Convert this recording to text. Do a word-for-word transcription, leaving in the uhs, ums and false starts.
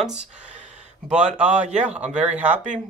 But uh, yeah, I'm very happy.